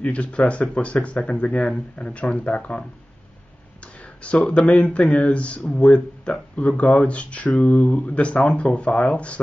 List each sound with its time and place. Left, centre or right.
0.0 s speech: left
4.2 s speech: left